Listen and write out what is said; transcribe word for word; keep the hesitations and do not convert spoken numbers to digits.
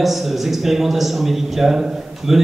Expérimentations médicales menées.